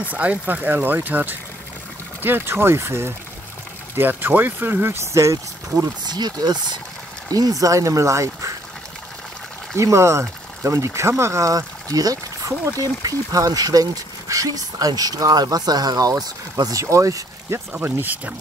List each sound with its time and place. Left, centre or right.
0.0 s speech: centre; by 5.9 s right
6.0 s speech: right
7.2 s speech: right
9.8 s speech: right
17.7 s speech: right